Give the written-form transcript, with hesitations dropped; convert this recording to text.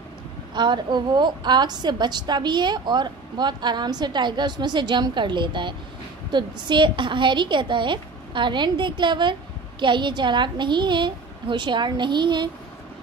और वो आग से बचता भी है और बहुत आराम से टाइगर उसमें से जंप कर लेता है। तो से हैरी कहता है, "Aren't they clever?" क्या ये चालाक नहीं है, होशियार नहीं है?